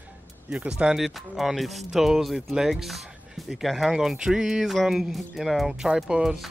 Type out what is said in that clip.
You can stand it on its toes, its legs. It can hang on trees, on, you know, tripods.